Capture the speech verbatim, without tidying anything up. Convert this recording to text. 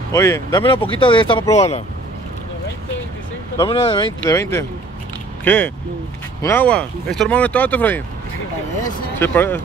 Oye, dame una poquita de esta para probarla. De veinte, veinticinco. Dame una de veinte, de veinte. ¿Qué? ¿Un agua? ¿Es tu hermano este vato, Efraín? Parece. Sí, parece.